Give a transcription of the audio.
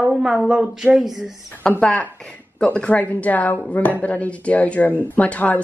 Oh my Lord Jesus. I'm back. Got the Craven Dale, remembered I needed deodorant. My tie was